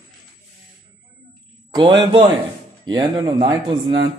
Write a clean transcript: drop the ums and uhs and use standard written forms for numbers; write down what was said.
Ko je boje? Jedan od najpoznatijih.